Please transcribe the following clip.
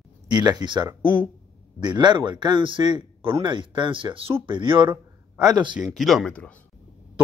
Y la Hisar U, de largo alcance, con una distancia superior a los 100 kilómetros.